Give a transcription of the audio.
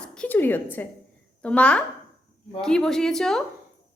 খিচুড়ি হচ্ছে। তো মা কি বসিয়েছো?